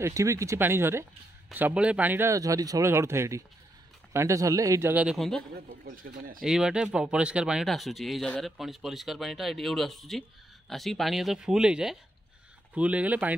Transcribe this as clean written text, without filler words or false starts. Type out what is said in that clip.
ଏଠି ବି କିଛି ପାଣି ଝରେ, ସବୁବେଳେ ପାଣିଟା ଝରି ସବୁବେଳେ ଝରୁଥାଏ। ଏଠି ପାଣିଟା ଝରିଲେ ଏଇ ଜାଗା ଦେଖନ୍ତୁ, ଏଇ ବାଟେ ପରିଷ୍କାର ପାଣିଟା ଆସୁଛି। ଏଇ ଜାଗାରେ ପରିଷ୍କାର ପାଣିଟା ଏଇଠି ଏଇଠୁ ଆସୁଛି। ଆସିକି ପାଣି ଯେତେବେଳେ ଫୁଲ୍ ହେଇଯାଏ, ଫୁଲ୍ ହେଇଗଲେ ପାଣି।